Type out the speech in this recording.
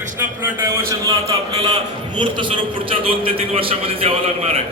Krishna flood डायव्हर्शनला आता आपल्याला मूर्त स्वरूप पुढच्या 2 ते 3 वर्षामध्ये द्यावं लागणार आहे.